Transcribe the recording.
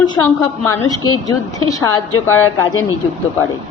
সংখ্যক মানুষকে যুদ্ধে সাহায্য করার কাজে নিযুক্ত করে।